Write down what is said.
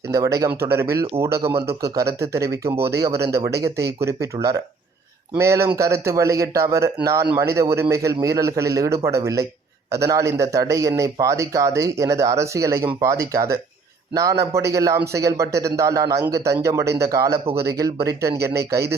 இந்த விடயம் தொடர்பில் ஊடகம் ஒன்றுக்கு கருத்து தெரிவிக்கும் போதே அவர் இந்த விடயத்தை குறிப்பிட்டுள்ளார். மேலும் கருத்து வெளியிட்ட அவர், நான் மனித உரிமைகள் மீறல்களில் ஈடுபடவில்லை. அதனால் இந்த தடை என்னை பாதிக்காது, எனது அரசியலையும் பாதிக்காது. நான் அப்படியெல்லாம் செயல்பட்டிருந்தால் நான் அங்கு தஞ்சமடைந்த காலப்பகுதியில் பிரிட்டன் என்னை கைது